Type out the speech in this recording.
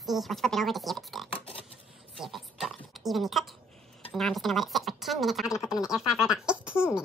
See, let's flip it over to see if it's good. See if it's good. Evenly cooked. So now I'm just going to let it sit for 10 minutes. I'm going to put them in the air fryer for about 15 minutes.